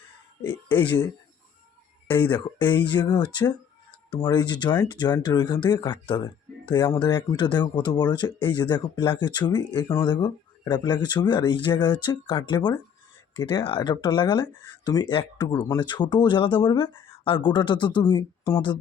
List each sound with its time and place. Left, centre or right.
0.4 s speech: centre
2.3 s speech: centre